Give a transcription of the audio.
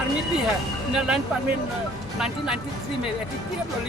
Permit भी है, inner line permit 1993 में ATTF।